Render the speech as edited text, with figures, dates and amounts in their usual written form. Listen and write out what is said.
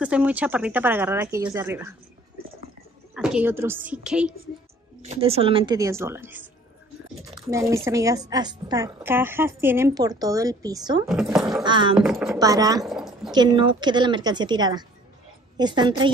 Estoy muy chaparrita para agarrar aquellos de arriba. Aquí hay otro CK de solamente $10. Vean, mis amigas, hasta cajas tienen por todo el piso para que no quede la mercancía tirada. Están trayendo.